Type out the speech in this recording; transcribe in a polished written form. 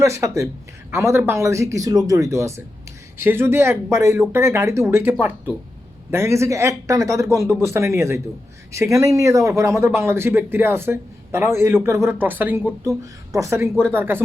সাথে আমাদের বাংলাদেশি কিছু লোক জড়িত আছে। সে যদি একবার এই লোকটাকে গাড়িতে উঠাইতে পারতো, দেখা গেছে কি এক টানে তাদের গন্তব্যস্থানে নিয়ে যাইতো। সেখানেই নিয়ে যাওয়ার পর আমাদের বাংলাদেশি ব্যক্তিরা আছে, তারাও এই লোকটার উপরে টর্চারিং করতো। টর্চারিং করে তার কাছে।